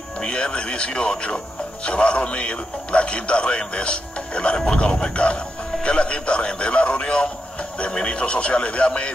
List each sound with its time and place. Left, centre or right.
0.2 s a man's voice: centre